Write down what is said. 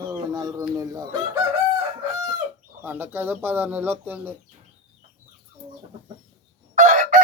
నెల 2 నెలలు పండగ అయితే 16 నెలలు వస్తాయండి.